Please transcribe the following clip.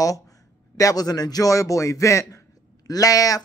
That was an enjoyable event. Laughed.